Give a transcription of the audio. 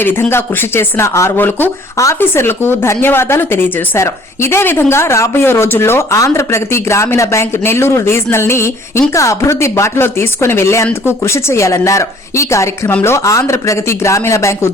విధంగా కృషి చేసిన ఆర్వోలకు, ఆఫీసర్లకు ధన్యవాదాలు తెలియజేశారు. ఇదే విధంగా రాబోయే రోజుల్లో ఆంధ్రప్రగతి గ్రామీణ బ్యాంక్ నెల్లూరు రీజనల్ ని ఇంకా అభివృద్ధి బాటలో తీసుకుని వెళ్లేందుకు కృషి చేయాలన్నారు. ఈ కార్యక్రమంలో ఆంధ్రప్రగతి గ్రామీణ బ్యాంకు